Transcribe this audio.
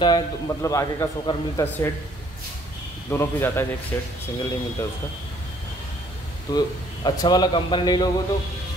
है, मतलब आगे का शोकर मिलता है सेट, दोनों पीस आता है एक सेट, सिंगल नहीं मिलता है उसका। तो अच्छा वाला कंपनी नहीं लोगे तो।